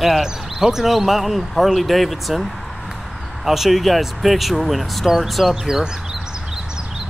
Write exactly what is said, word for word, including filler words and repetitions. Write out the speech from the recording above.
At Pocono Mountain Harley Davidson. I'll show you guys a picture when it starts up here.